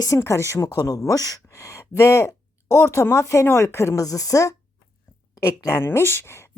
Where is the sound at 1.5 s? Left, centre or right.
Left.